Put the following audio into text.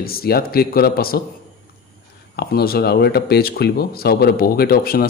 ইয়াত ক্লিক কৰাৰ পাছত আপোনাৰ ওচৰত আৰু এটা পেজ খুলিব। চাব পাৰে, বহুকেইটা অপশ্যন।